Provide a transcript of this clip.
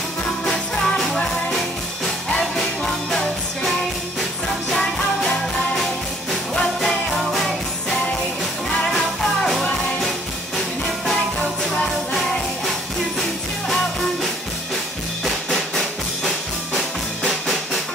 Come on, let's run away. Everyone looks great. Sunshine of LA. What they always say, no matter how far away. Even if I go to LA, I can't seem to outrun you.